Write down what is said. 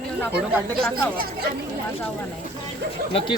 येऊन आपण टाकावं, हे माझं आव्हान आहे. नक्की.